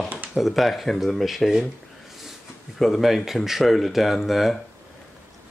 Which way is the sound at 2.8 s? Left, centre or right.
Centre.